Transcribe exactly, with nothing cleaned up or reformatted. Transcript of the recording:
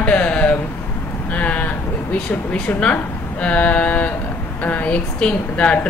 Uh, uh, we should we should not uh, uh, exchange the.